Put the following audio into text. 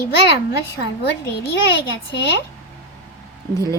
এবার আমার শরবত রেডি হয়ে গেছে। ঢেলে।